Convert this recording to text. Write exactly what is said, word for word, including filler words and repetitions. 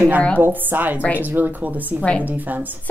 On both sides, right. Which is really cool to see right. for the defense.